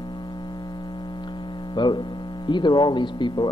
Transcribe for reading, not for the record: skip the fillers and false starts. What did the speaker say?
Well, either all these people